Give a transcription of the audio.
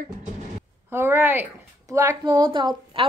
All right, black mold out.